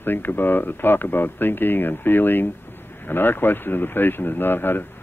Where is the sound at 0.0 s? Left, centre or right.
Left.